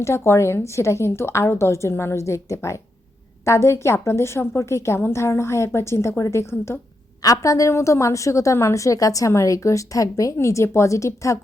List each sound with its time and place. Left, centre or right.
0.0 s a woman's voice: left
7.2 s a woman's voice: left